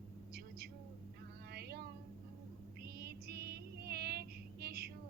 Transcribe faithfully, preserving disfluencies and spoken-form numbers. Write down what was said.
যোজনায়ং পিজিয়ে এসো।